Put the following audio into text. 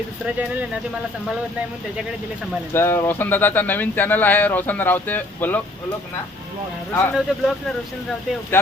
दुसरं चॅनल आहे ना, ते मला सांभाळवत नाही म्हणून त्याच्याकडे दिले सांभाळायला. तर रोशन दादाचा नवीन चॅनल आहे, रोशन रावते ब्लॉग ना. रोशन रावते ब्लॉग ना, रोशन रावते.